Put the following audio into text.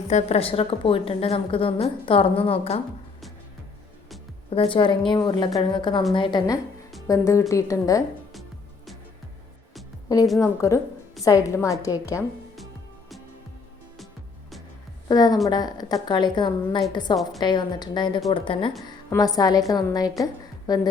പ്രഷറൊക്കെ പോയിട്ടുണ്ട്. നമുക്കിതൊന്ന് തുറന്ന് നോക്കാം. ഇതാ ചുരങ്ങയും ഉരുളക്കിഴങ്ങൊക്കെ നന്നായിട്ട് തന്നെ വെന്ത് കിട്ടിയിട്ടുണ്ട്. ഇനി ഇത് നമുക്കൊരു സൈഡിൽ മാറ്റി വയ്ക്കാം. അപ്പോൾ ഇതാ നമ്മുടെ തക്കാളിയൊക്കെ നന്നായിട്ട് സോഫ്റ്റായി വന്നിട്ടുണ്ട്. അതിന്റെ കൂടെ തന്നെ ആ മസാലയൊക്കെ നന്നായിട്ട് വെന്ത്.